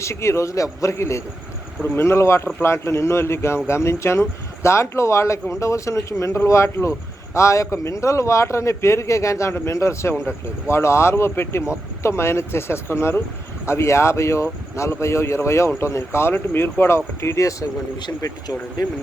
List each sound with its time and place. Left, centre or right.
0.0 s speech: left
18.0 s speech: left